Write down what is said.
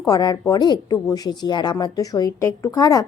করার পরে একটু বসেছি। আর আমার তো শরীরটা একটু খারাপ।